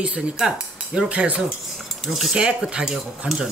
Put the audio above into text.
있으니까 이렇게 해서 이렇게 깨끗하게 하고 건져.